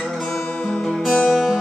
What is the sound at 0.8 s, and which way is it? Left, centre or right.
Music, centre.